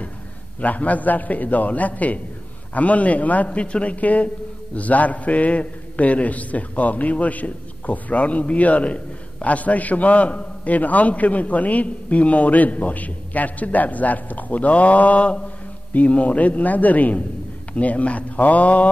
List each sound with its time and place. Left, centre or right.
0.6 s a man's voice: left